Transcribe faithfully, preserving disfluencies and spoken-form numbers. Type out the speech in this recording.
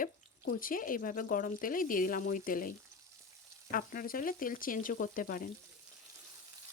কুচিয়ে এইভাবে গরম তেলেই দিয়ে দিলাম, ওই তেলেই। আপনারা চাইলে তেল চেঞ্জও করতে পারেন।